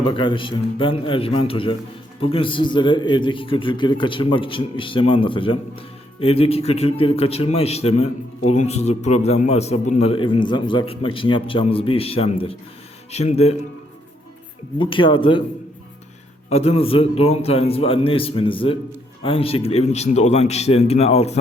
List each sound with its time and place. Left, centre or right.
0.0 s a man's voice: centre
14.8 s a man's voice: centre
16.5 s a man's voice: left